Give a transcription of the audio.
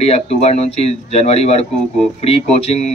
October నుంచి జనవరి వరకు free coaching.